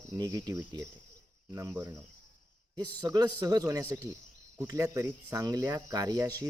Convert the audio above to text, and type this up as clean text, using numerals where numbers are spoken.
Negativity येते. Number 9, हे सगळं सहज होण्यासाठी कुठल्या तरी चांगल्या कार्याशी.